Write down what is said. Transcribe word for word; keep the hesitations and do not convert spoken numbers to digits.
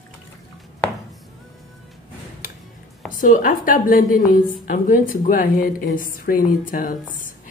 So after blending it, I'm going to go ahead and strain it out.